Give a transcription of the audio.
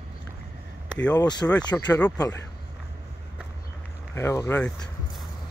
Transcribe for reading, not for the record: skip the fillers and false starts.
I ovo su već očerupali. Evo, gledajte.